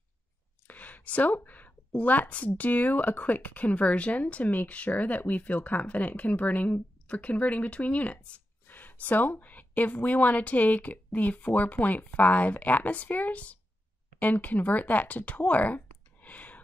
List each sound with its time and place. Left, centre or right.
0.7 s speech: left